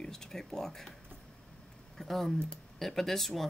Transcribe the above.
Used to Pickblock. But this one.